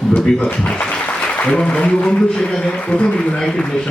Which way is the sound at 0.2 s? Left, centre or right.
Centre.